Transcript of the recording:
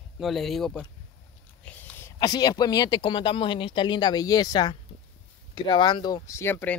No les digo, pues. Así es, pues, mi gente, como andamos en esta linda belleza, grabando siempre.